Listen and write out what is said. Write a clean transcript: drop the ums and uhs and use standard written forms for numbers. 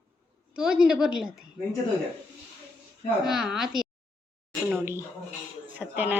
ತೋಜಿಂಡ ಬರ್ಲತೆ. ಇಂಚ ತೋಜ. ಹಾಂ, ಆತಿ ನೋಡಿ ಸತ್ಯನಾರಾಯಣ.